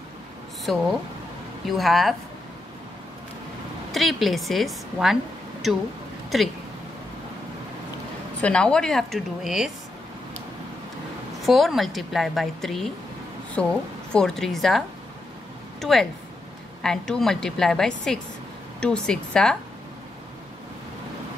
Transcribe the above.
So you have 3 places, 1, 2, 3. So now what you have to do is 4 multiply by 3. So 4 threes are 12, and 2 multiply by 6, 2 6 are